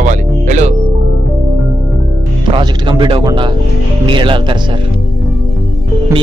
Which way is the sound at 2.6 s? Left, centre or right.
Centre.